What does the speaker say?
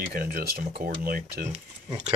You can adjust them accordingly to. Okay.